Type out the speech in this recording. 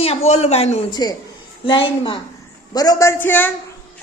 અહીંયા બોલવાનું છે લાઈનમાં, બરોબર છે?